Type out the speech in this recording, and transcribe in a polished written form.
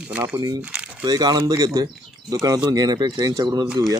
पण आपण तो एक आनंद घेतोय, दुकानातून घेण्यापेक्षा यांच्याकडूनच घेऊया.